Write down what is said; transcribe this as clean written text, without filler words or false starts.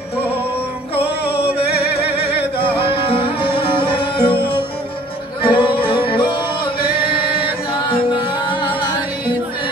Con goveda.